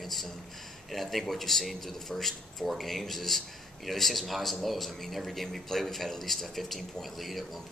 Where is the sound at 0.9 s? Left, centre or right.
Centre.